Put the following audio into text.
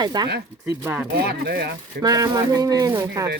ร่จ๊ะ 10 บาท ป้อนเลยเหรอ มาให้แม่หน่อยค่ะ